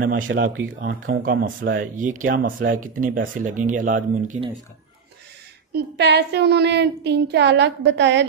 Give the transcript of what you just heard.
माशाल्लाह आपकी आंखों का मसला है, ये क्या मसला है, कितने पैसे लगेंगे, इलाज मुमकिन है इसका? पैसे उन्होंने 3-4 लाख बताया।